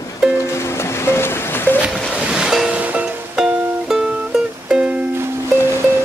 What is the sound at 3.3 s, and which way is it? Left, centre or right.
Music, centre.